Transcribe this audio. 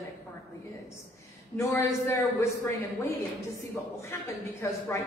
It currently is. Nor is there whispering and waiting to see what will happen, because right